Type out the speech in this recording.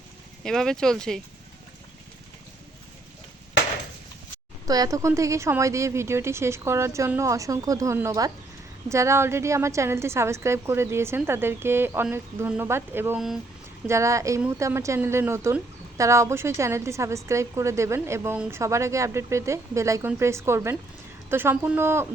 এভাবে চলছেই। তো এতক্ষণ থেকে সময় দিয়ে ভিডিওটি শেষ করার জন্য অসংখ্য ধন্যবাদ। যারা অলরেডি আমার চ্যানেলটি সাবস্ক্রাইব করে দিয়েছেন তাদেরকে অনেক ধন্যবাদ, এবং যারা এই মুহূর্তে আমার চ্যানেলে নতুন তারা অবশ্যই চ্যানেলটি সাবস্ক্রাইব করে দেবেন এবং সবার আগে আপডেট পেতে bell icon press করবেন। তো সম্পূর্ণ।